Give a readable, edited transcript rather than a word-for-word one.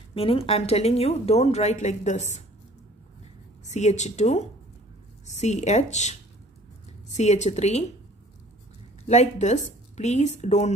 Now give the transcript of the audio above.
Meaning I'm telling you, don't write like this. CH2, CH, CH3, like this. Please don't